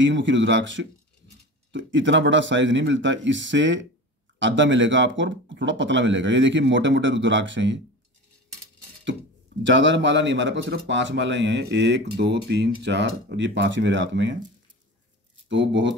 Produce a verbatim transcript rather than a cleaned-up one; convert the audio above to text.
तीन मुखी रुद्राक्ष, तो इतना बड़ा साइज नहीं मिलता, इससे आधा मिलेगा आपको और थोड़ा पतला मिलेगा। ये देखिए मोटे मोटे रुद्राक्ष हैं ये। तो ज़्यादा माला नहीं हमारे पास, सिर्फ पांच माला ही हैं, एक दो तीन चार और ये पांच ही मेरे हाथ में है। तो बहुत।